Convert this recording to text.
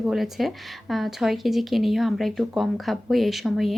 বলেছে 6 কেজি কিনেও আমরা একটু কম খাবো এই সময়ে।